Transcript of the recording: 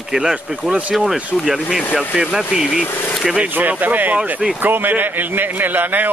Anche la speculazione sugli alimenti alternativi che vengono proposti come nella.